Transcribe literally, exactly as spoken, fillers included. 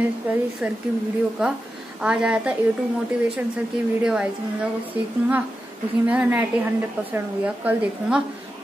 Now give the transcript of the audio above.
पहले सर की वीडियो का आज आया था ए to motivation sir की वीडियो आई थी, मतलब वो सीखूंगा, लेकिन मेरा net ही हंड्रेड परसेंट हो गया, कल देखूंगा।